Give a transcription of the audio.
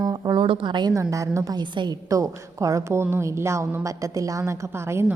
അവളോട് പറയുന്നുണ്ടായിരുന്നു, പൈസ ഇട്ടോ, കുഴപ്പമൊന്നും ഇല്ല, ഒന്നും പറ്റത്തില്ല എന്നൊക്കെ പറയുന്നു.